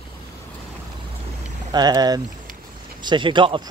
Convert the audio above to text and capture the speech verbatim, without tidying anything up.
Um, so if you've got a